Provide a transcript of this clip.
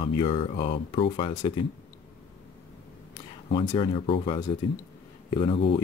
Your profile setting. Once you're on your profile setting, you're gonna go